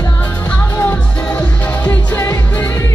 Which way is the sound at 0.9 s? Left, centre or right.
Centre.